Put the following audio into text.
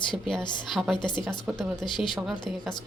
পেঁয়াজ হাঁপাইতেছি কাজ করতে করতে, সেই সকাল থেকে কাজ।